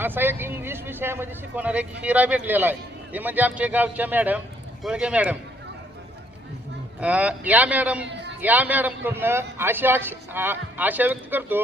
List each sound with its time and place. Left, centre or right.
0.0 s speech: centre
7.0 s speech: centre
8.0 s a sound: right
8.4 s speech: centre